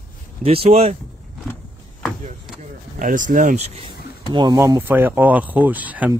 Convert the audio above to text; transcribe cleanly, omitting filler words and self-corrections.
This way. على سلامتك. المهم هما فيقوها الخوت، الحمد.